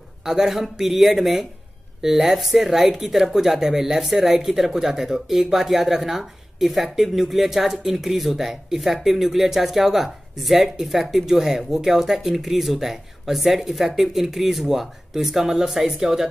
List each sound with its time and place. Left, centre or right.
0.2 s speech: centre